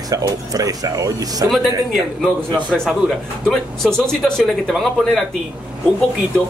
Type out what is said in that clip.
O fresa, oye. ¿Tú me estás entendiendo? No, que es una fresadura. Son situaciones que te van a poner a ti un poquito.